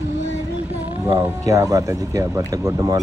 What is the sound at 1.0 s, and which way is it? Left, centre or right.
Speech, centre.